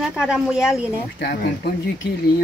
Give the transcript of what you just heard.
Na casa da mulher ali, né? Estava com pano de quilinho.